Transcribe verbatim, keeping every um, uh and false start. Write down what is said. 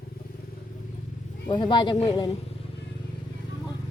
บ่สบายจักมื้อเลยนี่